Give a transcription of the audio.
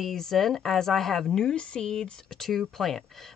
Season as I have new seeds to plant.